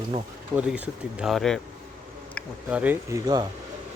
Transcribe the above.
ಒದಗಿಸುತ್ತಿದ್ದಾರೆ. ಒಟ್ಟಾರೆ ಈಗ.